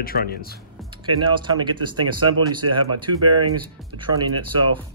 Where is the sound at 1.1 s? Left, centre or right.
Centre.